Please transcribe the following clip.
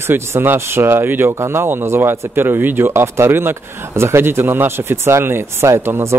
Подписывайтесь на наш видеоканал, он называется «Первый видео Авторынок». Заходите на наш официальный сайт, он называется.